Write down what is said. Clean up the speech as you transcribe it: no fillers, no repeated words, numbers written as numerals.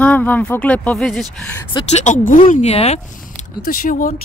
Mam wam w ogóle powiedzieć, znaczy ogólnie to się łączy.